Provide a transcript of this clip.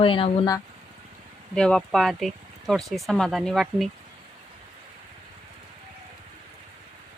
होईना उन्हा देवबाप्पा ते थोडीशी समाधानी वाटणी.